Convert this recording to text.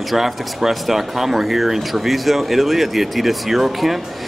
DraftExpress.com. We're here in Treviso, Italy at the Adidas Eurocamp.